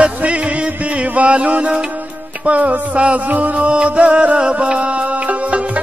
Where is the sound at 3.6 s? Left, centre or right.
Right.